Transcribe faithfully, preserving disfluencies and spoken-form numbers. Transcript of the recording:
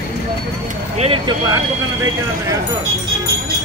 ಏನಿರ್ತಪ್ಪ ಹಾಕ್ಬೇಕನ್ನೋದೈತೆ ನನ್ನ ಹೆಸರು.